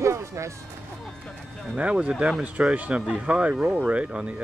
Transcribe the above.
And that was a demonstration of the high roll rate on the